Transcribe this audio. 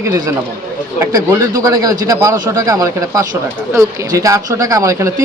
Reasonable. একটা গোল্ডের দোকানে গেলে যেটা 1200 টাকা, আমার এখানে 500 টাকা। যেটা 800 টাকা, আমার এখানে।